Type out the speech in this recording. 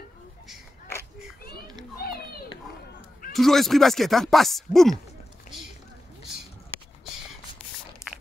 Toujours esprit basket, hein. Passe, boum.